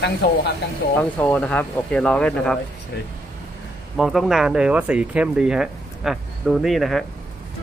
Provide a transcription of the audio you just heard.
ตั้งโชว์ครับตั้งโชว์ ต้องโชว์นะครับ โอเครอเล่นนะครับ มองต้องนานเลยว่าสีเข้มดีฮะ อ่ะ ดูนี่นะฮะ